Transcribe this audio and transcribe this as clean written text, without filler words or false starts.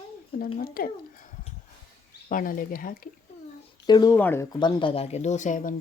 ಅದನ್ನು ಮತ್ತೆ ಬಾಣಲೆಗೆ ಹಾಕಿ ತೆಳು ಮಾಡಬೇಕು, ಬಂದದಾಗೆ ದೋಸೆ ಬಂದ.